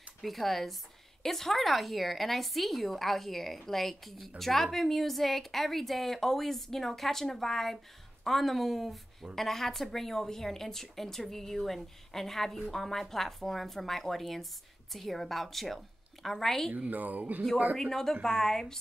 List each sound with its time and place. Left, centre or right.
0.2 s speech: centre
16.7 s speech: right
17.7 s speech: centre